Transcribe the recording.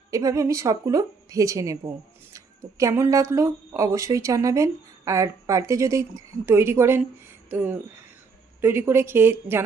এভাবে আমি সবগুলো ভেজে নেব। তো কেমন লাগলো অবশ্যই জানাবেন। আর বাড়িতে যদি তৈরি করেন তো তৈরি করে খেয়ে জানাবেন।